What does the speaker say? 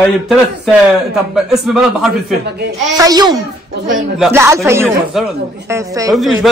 طيب ثلاث. طب اسم بلد بحرف الف. فيوم. لا، الفيوم. فيوم دي مش.